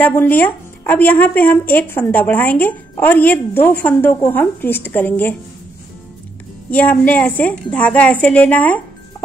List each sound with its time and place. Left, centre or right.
0.0 s a woman's voice: centre
6.7 s a woman's voice: centre